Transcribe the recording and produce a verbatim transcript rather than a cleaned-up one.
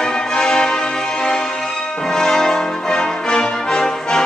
(no speech)